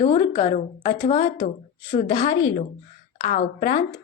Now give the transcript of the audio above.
દૂર કરો અથવા તો સુધારી લો. આ ઉપરાંત.